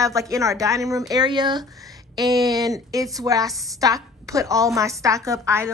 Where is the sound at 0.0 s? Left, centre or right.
Centre.